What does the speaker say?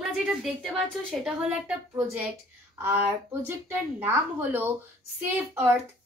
তোমরা যেটা দেখতে পাচ্ছ সেটা হলো একটা প্রজেক্ট, আর প্রজেক্টটার নাম হলো সেভ আর্থ।